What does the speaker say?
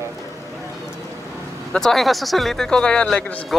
That's why nga susulitin ko ngayon, like just go.